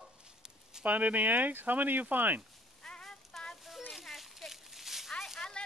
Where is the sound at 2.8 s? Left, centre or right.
Centre.